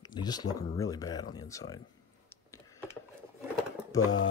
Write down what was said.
They just look really bad on the inside. But